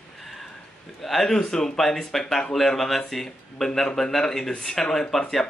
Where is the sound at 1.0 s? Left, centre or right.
Centre.